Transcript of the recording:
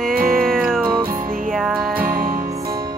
Fills the eyes.